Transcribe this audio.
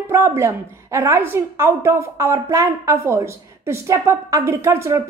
Problem arising out of our planned efforts to step up agricultural.